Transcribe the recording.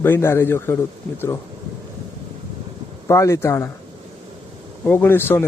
બન્યા રહેજો ખેડૂત મિત્રો. પાલીતાણા 1900.